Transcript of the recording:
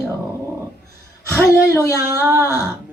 할렐루야.